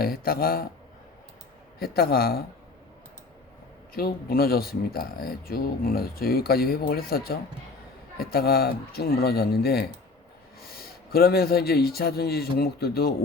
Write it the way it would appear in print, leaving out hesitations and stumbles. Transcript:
했다가 쭉 무너졌습니다. 예, 쭉 무너졌죠. 여기까지 회복을 했었죠. 했다가 쭉 무너졌는데, 그러면서 이제 2차전지 종목들도